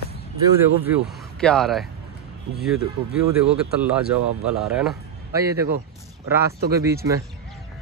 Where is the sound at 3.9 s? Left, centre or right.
Centre.